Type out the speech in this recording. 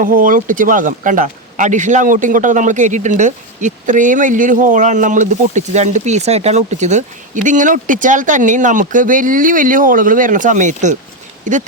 Whole ഒട്ടിച്ച ഭാഗം കണ്ട, additional അങ്ങോട്ടും ഇങ്ങോട്ടൊക്കെ നമ്മൾ കയറ്റിയിട്ടുണ്ട്. ഇത്രയും വലിയൊരു ഹോളാണ് നമ്മളിത് പൊട്ടിച്ചത്, രണ്ട് പീസായിട്ടാണ് ഒട്ടിച്ചത്. ഇതിങ്ങനെ ഒട്ടിച്ചാൽ തന്നെ നമുക്ക് വലിയ വലിയ ഹോളുകൾ വരുന്ന സമയത്ത് ഇത്.